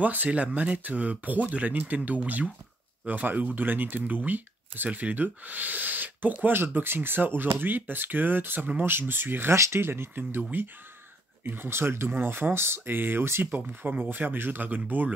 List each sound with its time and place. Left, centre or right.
0.0 s speech: right
3.3 s speech: right
6.4 s speech: right
12.8 s speech: right
13.5 s speech: right